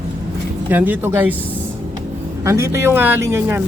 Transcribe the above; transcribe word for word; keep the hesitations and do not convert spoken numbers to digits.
Yan dito guys. Andito yung uh, linya niyan.